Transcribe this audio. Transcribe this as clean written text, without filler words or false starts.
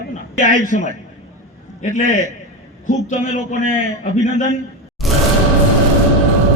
આહિર સમાજ. એટલે ખૂબ તમે લોકોને અભિનંદન.